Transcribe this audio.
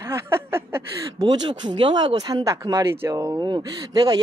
모주 구경하고 산다 그 말이죠. 내가.